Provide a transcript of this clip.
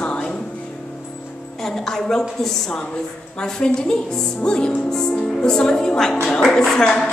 Time, and I wrote this song with my friend Deniece Williams, who some of you might know. It was her